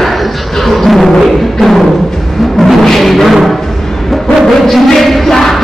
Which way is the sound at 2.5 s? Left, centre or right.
Centre.